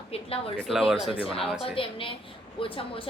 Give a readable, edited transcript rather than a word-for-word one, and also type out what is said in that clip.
કેટલા વર્ષોથી કેટલા વર્ષોથી કરે છે. આ બનાવે છે. વખતે એમને ઓછામાં ઓછા.